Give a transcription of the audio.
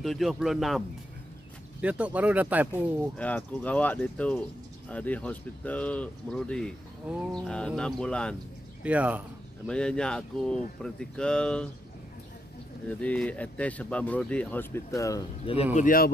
76. Dia tu baru datai pu. Ya, aku gawak ditu di Hospital Marudi. Oh. 6 bulan. Ya. Namanya nya aku praktikal jadi attach ba Marudi Hospital. Jadi aku diau.